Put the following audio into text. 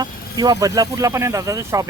किंवा बदलापूरला पण आहे दादाचं शॉप.